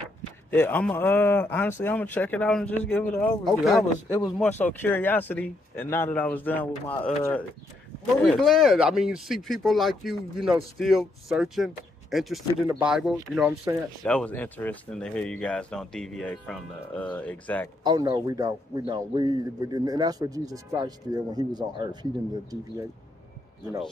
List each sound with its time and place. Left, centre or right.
0.5 s speech: centre
14.0 s speech: centre
17.8 s a man's voice: centre